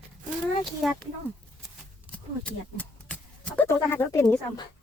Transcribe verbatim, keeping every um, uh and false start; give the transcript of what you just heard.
อ้าเขียดพี่น้อง โอ้เขียด เอาก็โตตาหักแล้วเต้นนี้ซ้ำ